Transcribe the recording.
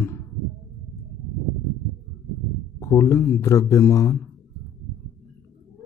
कुल द्रव्यमान।